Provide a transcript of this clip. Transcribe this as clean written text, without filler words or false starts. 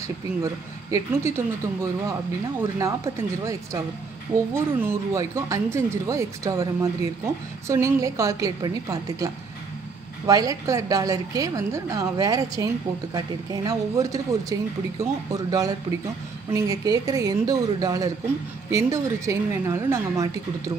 Shipping வரும். 899 ரூபா அப்படின்னா ஒரு 45 ரூபா எக்ஸ்ட்ரா வரும். ஒவ்வொரு 100 ரூபாய்க்கும் 5 5 ரூபா எக்ஸ்ட்ரா வர மாதிரி இருக்கும். ஸோ நீங்களே கால்குலேட் பண்ணி பார்த்துக்கலாம். வயலட் கலர் டாலருக்கே வந்து நான் வேறு செயின் போட்டு காட்டியிருக்கேன். ஏன்னா ஒவ்வொருத்தருக்கும் ஒரு செயின் பிடிக்கும், ஒரு டாலர் பிடிக்கும். நீங்கள் கேட்குற எந்த ஒரு டாலருக்கும் எந்த ஒரு செயின் வேணாலும் நாங்கள் மாட்டி கொடுத்துருவோம்.